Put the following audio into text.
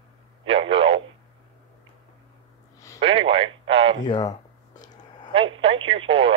young girl. But anyway, Yeah. Thank you for.